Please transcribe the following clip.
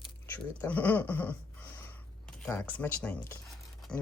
Чуєте? Так, смачненький.